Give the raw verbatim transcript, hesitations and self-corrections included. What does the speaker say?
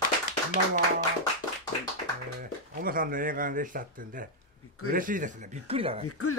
こんばんは。えー、おまさんの映画ができたってんで、嬉しいですね。びっくりだね。びっくり。